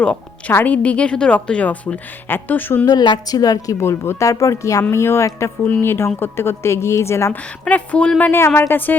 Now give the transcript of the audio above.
চারিদিকে শুধু রক্তজবা ফুল, এত সুন্দর লাগছিল আর কি বলবো। তারপর কি আমিও একটা ফুল নিয়ে ঢং করতে করতে এগিয়ে গেলাম। মানে ফুল মানে আমার কাছে।